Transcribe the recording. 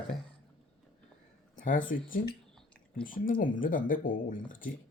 다 할 수 있지? 씻는 건 문제도 안 되고 우리는, 그치?